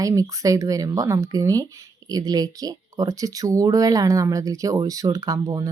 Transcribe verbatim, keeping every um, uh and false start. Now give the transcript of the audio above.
Mix ചെയ്ത് വരുമ്പോൾ നമുക്കിനി ഇതിലേക്ക് കുറച്ച് ചൂടുവെള്ളമാണ് നമ്മളിതിലേക്ക് ഒഴിച്ചു കൊടുക്കാൻ പോകുന്നത്.